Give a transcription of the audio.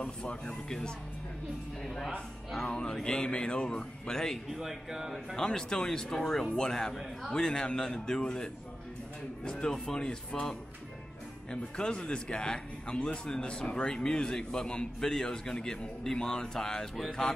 Motherfucker, because I don't know, the game ain't over. But hey, I'm just telling you a story of what happened. We didn't have nothing to do with it. It's still funny as fuck. And because of this guy, I'm listening to some great music, but my video is going to get demonetized with a